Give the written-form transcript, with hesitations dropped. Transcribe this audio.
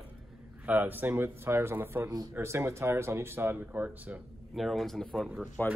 Same with tires on the front, or same with tires on each side of the cart. So narrow ones in the front, wide